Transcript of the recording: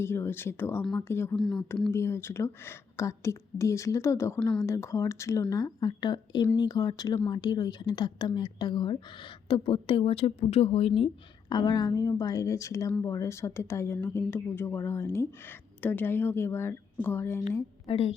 রয়েছে। তো আমাকে যখন নতুন বিয়ে হয়েছিল, কার্তিক দিয়েছিল, তো তখন আমাদের ঘর ছিল না, একটা এমনি ঘর ছিল মাটির, ওইখানে থাকতাম একটা ঘর। তো প্রত্যেক বছর পুজো হয়নি, আবার আমিও বাইরে ছিলাম বরের সাথে, তাই জন্য কিন্তু পুজো করা হয়নি। তো যাই হোক, এবার ঘর এনে।